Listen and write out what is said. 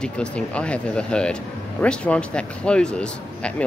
Ridiculous thing I have ever heard. A restaurant that closes at